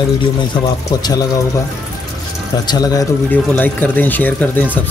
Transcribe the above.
Video में सब आपको अच्छा लगा होगा। तो अच्छा लगा है तो वीडियो को लाइक कर दें, शेयर कर दें,